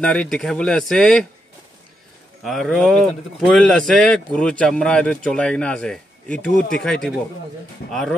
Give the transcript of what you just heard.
Nari dikhai bole ase. Aro boil ase, guru chamra etu cholai kena ase. Etu dikhai dibo. Aro.